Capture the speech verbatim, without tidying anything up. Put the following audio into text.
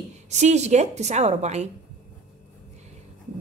C إيش قد؟ تسعة وأربعين.